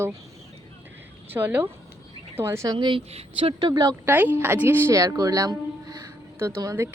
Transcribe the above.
চলো তোমাদের সঙ্গে এই ছোট্ট ব্লগটাই আজকে শেয়ার করলাম। তো তোমাদের।